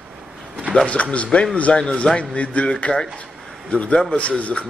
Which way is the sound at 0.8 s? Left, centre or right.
Left.